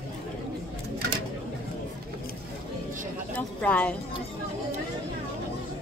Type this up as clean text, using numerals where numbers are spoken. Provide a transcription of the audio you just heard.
Not fry.